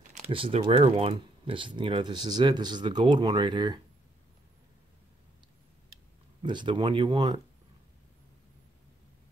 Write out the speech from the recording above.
This is the rare one. This, you know, this is it. This is the gold one right here. This is the one you want.